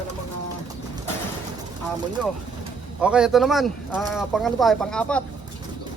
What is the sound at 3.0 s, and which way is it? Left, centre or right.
Speech, centre.